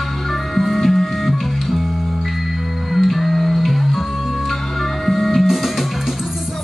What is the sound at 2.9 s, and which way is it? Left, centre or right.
Music, centre.